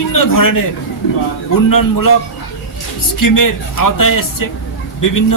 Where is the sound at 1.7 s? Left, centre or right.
Left.